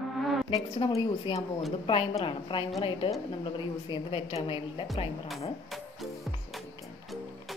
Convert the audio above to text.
Next നമ്മൾ use ചെയ്യാൻ പോകുന്നത് പ്രൈമറാണ്. പ്രൈമറായിട്ട് നമ്മളിവിടെ യൂസ് ചെയ്യുന്നത് വെറ്റാമൈലിന്റെ പ്രൈമറാണ്. So we can.